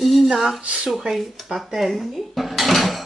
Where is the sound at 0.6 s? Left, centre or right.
Right.